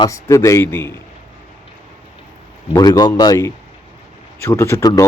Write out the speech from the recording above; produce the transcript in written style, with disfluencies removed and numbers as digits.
আসতে দেয়নি। বুড়িগঙ্গায় ছোট ছোট।